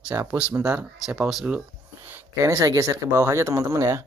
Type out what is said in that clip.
Saya hapus sebentar, saya pause dulu. Oke, ini saya geser ke bawah aja teman-teman ya.